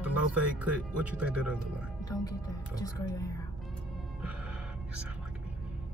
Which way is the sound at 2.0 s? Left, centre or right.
Centre.